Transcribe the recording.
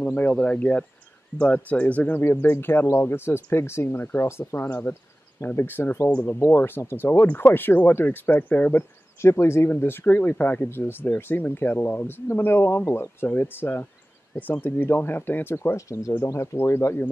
The mail that I get, but is there going to be a big catalog that says pig semen across the front of it and a big centerfold of a boar or something? So I wasn't quite sure what to expect there, but Shipley's even discreetly packages their semen catalogs in a manila envelope. So it's something you don't have to answer questions or don't have to worry about your